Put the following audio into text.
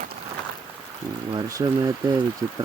వర్షం అయితే విచిత్రం.